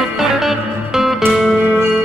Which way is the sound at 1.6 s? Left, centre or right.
Right.